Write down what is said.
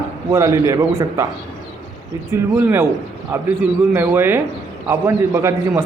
वर आलेली आहे, बघू शकता. ही चुलबुल मेऊ, आपली चुलबुल मेऊ आहे. आपण जे बघा तिची मस्त.